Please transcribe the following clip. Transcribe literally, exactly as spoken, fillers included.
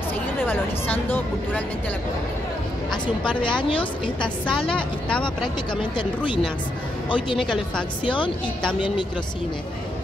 Seguir revalorizando culturalmente a la comunidad. Hace un par de años esta sala estaba prácticamente en ruinas. Hoy tiene calefacción y también microcine.